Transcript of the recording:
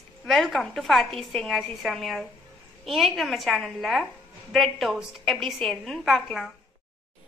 Welcome to Fathi's Tenkasi சமையல். இன்னைக்கு நம்ம சேனலில் பிரெட் டோஸ்ட் எப்படி செய்யறதுன்னு பார்க்கலாம்.